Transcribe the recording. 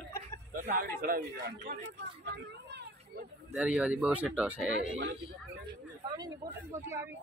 દરિયો હજી બહુ સેટો છે.